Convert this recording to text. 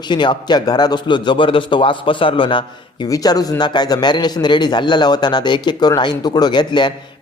अख्ख्या घरात असलो जबरदस्त वास पसारलो ना की विचारूच ना काय. मॅरिनेशन रेडी झालेला होता ना, तर एक एक करून आईन तुकडो घेतल्यान.